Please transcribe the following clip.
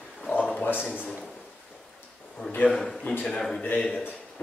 All the blessings that we're given each and every day that